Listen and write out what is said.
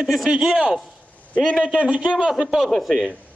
Της υγείας είναι και δική μας υπόθεση.